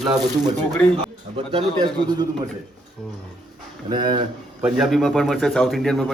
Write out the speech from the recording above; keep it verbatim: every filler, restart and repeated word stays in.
બધું મળશે. આ બધાનું ટેસ્ટ જુદું જુદું મળશે અને પંજાબીમાં પણ મળશે, સાઉથ ઇન્ડિયનમાં પણ.